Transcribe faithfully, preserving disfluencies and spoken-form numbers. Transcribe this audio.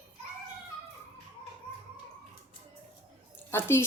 अति.